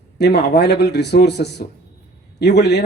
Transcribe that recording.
ನಿಮ್ಮ available resources, ಇವುಗಳಲ್ಲಿ.